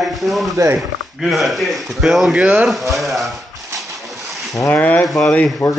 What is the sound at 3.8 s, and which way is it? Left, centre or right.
Waves, centre.